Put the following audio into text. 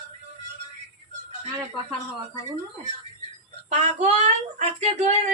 আরে পাখার হাওয়া খাবো না রে। পাগল, আজকে দই।